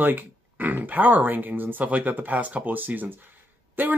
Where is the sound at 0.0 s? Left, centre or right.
Right.